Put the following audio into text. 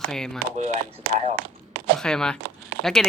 เคมา เอาเบอร์อันสุดท้ายออก โอเคมา แล้วเก